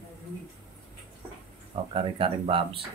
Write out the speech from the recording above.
O kare-kare Babs.